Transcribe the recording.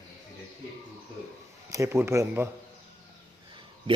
สิได้เทปูนเพิ่ม เทปูนเพิ่มบ่?